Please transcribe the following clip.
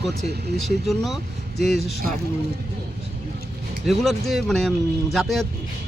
করছে, সেই জন্য যে রেগুলার যে মানে যাতায়াত।